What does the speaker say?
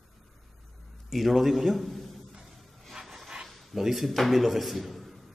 Y no lo digo yo, lo dicen también los vecinos.